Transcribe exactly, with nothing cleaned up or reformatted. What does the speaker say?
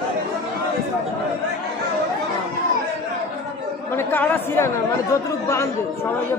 মানে কাড়া ছিঁড়া না, মানে যতটুকু বাঁধবে সবাই।